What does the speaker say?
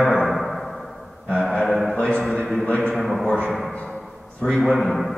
Maryland, at a place where they do late-term abortions. Three women.